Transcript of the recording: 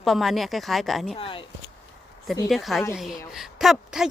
ประมาณเนี้ยคล้ายๆกับอันเนี้ย ใช่ แต่มีได้ขาใหญ่ ถ้า